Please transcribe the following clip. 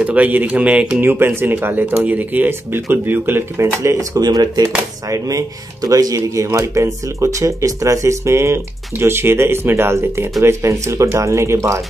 तो गाइस ये देखिए मैं एक न्यू पेंसिल निकाल लेता हूँ। ये देखिए इस बिल्कुल ब्लू कलर की पेंसिल है, इसको भी हम रखते हैं साइड में। तो गाइस ये देखिए हमारी पेंसिल कुछ इस तरह से इसमें जो छेद है इसमें डाल देते हैं। तो गाइस पेंसिल को डालने के बाद।